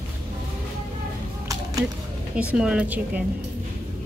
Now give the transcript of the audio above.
Small chicken.